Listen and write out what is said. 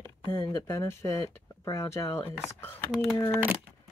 And the Benefit Brow Gel is clear.